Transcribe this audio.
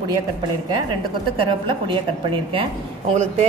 பொடியாக கட் பண்ணியிருக்கேன். 2 கொத்து கருவேப்பிலை பொடியாக கட் பண்ணியிருக்கேன். உங்களுக்கு.